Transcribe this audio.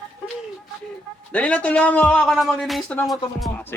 Dali na, tulungan mo ako. Ako na maglilista ng motor mo.